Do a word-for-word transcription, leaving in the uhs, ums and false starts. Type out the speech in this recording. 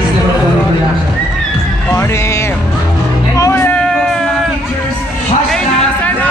Party! Oh yeah! Hashtag.